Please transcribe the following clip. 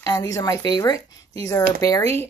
And these are my favorite. These are berry.